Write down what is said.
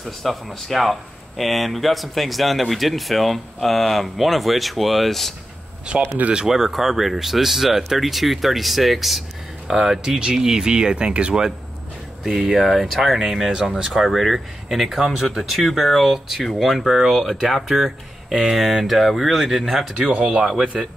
The stuff on the Scout, and we've got some things done that we didn't film, one of which was swapping to this Weber carburetor. So this is a 3236 DGEV, I think is what the entire name is on this carburetor, and it comes with the 2-barrel to 1-barrel adapter, and we really didn't have to do a whole lot with it.